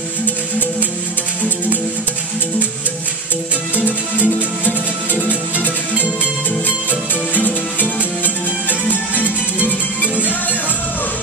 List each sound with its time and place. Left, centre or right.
3.7 s music: left
6.9 s music: left